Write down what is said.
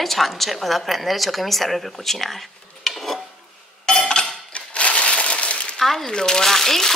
Le ciance, vado a prendere ciò che mi serve per cucinare. Allora, il